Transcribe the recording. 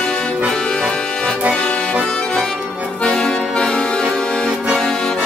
(no speech)